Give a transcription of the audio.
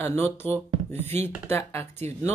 À notre Vita Active.